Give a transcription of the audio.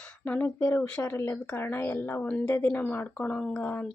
ನನಗೆ ಬೇರೆ ಹುಷಾರಿಲ್ಲದ ಕಾರಣ ಎಲ್ಲ ಒಂದೇ ದಿನ ಮಾಡ್ಕೊಳಂಗ.